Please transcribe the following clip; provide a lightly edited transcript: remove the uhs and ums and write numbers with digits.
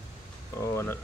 Oh.